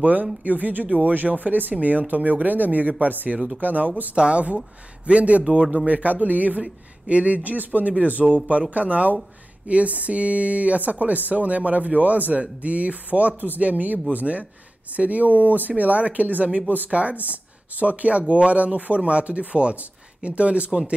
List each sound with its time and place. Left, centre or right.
0.0 s speech: right